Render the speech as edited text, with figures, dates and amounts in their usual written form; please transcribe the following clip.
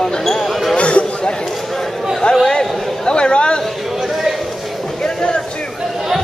On the mat for over a second. That way, Riley. Get another two.